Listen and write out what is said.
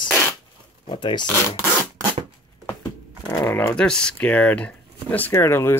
What they say. I don't know. They're scared. They're scared of losing.